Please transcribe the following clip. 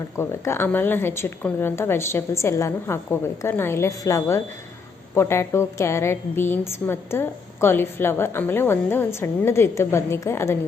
ಮಾಡ್ಕೋಬೇಕು. ಆಮೇಲೆ ನಾ ಹೆಚ್ಚಿಟ್ಕೊಂಡಿರುವಂಥ ವೆಜಿಟೇಬಲ್ಸ್ ಎಲ್ಲನೂ ಹಾಕ್ಕೋಬೇಕು. ನಾ ಇಲ್ಲೇ flower, potato, carrot, beans ಮತ್ತು ಕಾಲಿಫ್ಲವರ್, ಆಮೇಲೆ ಒಂದು ಸಣ್ಣದು ಇತ್ತು ಬದ್ನಿಕಾಯಿ, ಅದನ್ನು.